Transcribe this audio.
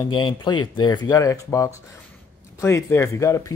Game, play it there. If you got an Xbox, play it there. If you got a